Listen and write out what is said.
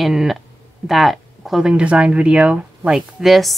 In that clothing design video, like this.